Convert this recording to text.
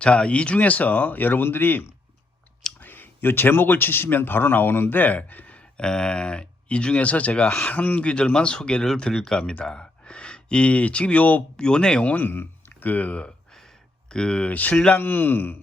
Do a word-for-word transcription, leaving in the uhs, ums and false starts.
자, 이 중에서 여러분들이 요 제목을 치시면 바로 나오는데 에, 이 중에서 제가 한 귀절만 소개를 드릴까 합니다. 이 지금 요, 요 내용은 그, 그 신랑.